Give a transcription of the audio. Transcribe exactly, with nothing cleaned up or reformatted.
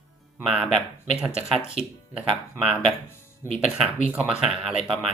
มาแบบไม่ทันจะคาดคิดนะครับ มาแบบมีปัญหาวิ่งเข้ามาหาอะไรประมาณ